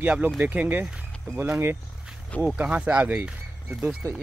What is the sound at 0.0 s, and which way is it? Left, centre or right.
Speech, right.